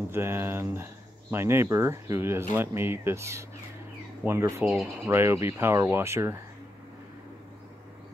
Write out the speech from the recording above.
Then my neighbor, who has lent me this wonderful Ryobi power washer.